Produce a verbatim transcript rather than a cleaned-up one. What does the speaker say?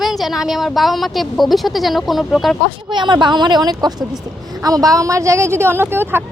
যেন আমি আমার বাবা মাকে ভবিষ্যতে যেন কোনো প্রকার কষ্ট হয়ে আমার বাবা মারে অনেক কষ্ট দিচ্ছি। আমার বাবা মার জায়গায় যদি অন্য কেউ থাকতো।